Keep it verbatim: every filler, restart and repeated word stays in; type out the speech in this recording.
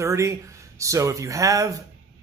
thirty. So if you have